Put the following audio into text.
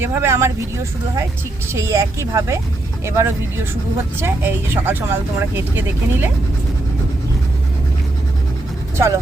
যেভাবে আমার ভিডিও শুরু হয় ঠিক সেই একইভাবে এবারও ভিডিও শুরু হচ্ছে। এই যে সকাল সকাল তোমরা কেটকে দেখে নিলে। চলো।